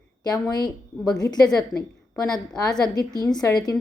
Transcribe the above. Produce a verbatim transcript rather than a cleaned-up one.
त्यामुळे बघितलं जात नाही. पण आज अगदी तीन साडेतीन.